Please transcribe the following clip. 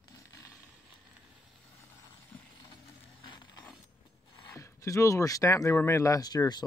These wheels were stamped, they were made last year, so